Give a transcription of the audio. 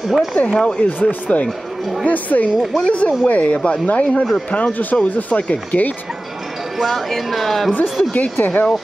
What the hell is this thing? This thing, what does it weigh? About 900 pounds or so? Is this like a gate? Well, in the... Was this the gate to hell?